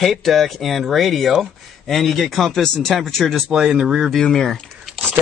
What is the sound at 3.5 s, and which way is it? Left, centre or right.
Speech, centre.